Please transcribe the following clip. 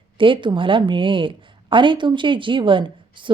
ते तुम्हाला मिळेल आणि तुमचे जीवन.